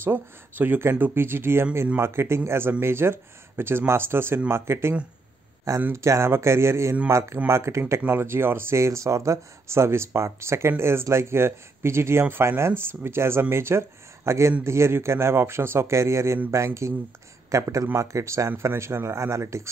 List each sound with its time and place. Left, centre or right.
0.0 s speech: right
5.9 s speech: right